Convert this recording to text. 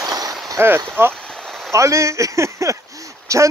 Evet, Ali.